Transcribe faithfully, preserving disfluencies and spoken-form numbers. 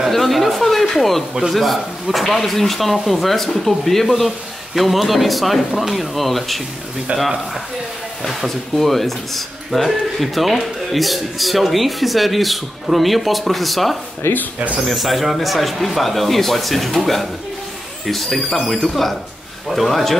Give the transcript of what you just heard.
Adrenalina eu falei, pô, às vezes motivado, às vezes a gente tá numa conversa que eu tô bêbado e eu mando uma mensagem pra mina, ó, gatinha, vem cá, quero fazer coisas, né? Então, isso, se alguém fizer isso por mim, eu posso processar? É isso? Essa mensagem é uma mensagem privada, ela não Isso. pode ser divulgada. Isso tem que estar muito claro. Então não adianta.